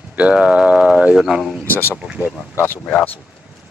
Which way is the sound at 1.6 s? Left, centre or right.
Left.